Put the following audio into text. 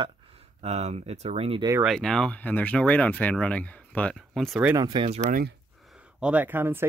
It's a rainy day right now and there's no radon fan running, but once the radon fan's running, all that condensation